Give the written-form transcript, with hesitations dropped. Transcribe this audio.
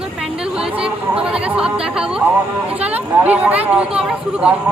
প্যান্ডেল হয়েছে, তোমাদেরকে সব দেখাবো। তো চলো ভিডিওটা দ্রুত আমরা শুরু করি।